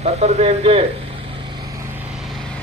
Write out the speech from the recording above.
70 रुपये MJ.